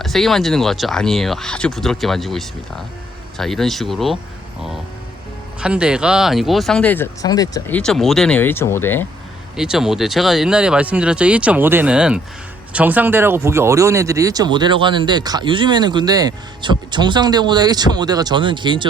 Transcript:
세게 만지는 것 같죠? 아니에요. 아주 부드럽게 만지고 있습니다. 자, 이런 식으로 한 대가 아니고 쌍대 1.5대네요. 1.5대. 1.5대. 제가 옛날에 말씀드렸죠. 1.5대는 정쌍대라고 보기 어려운 애들이 1.5대라고 하는데 요즘에는 근데 정쌍대보다 1.5대가 저는 개인적으로.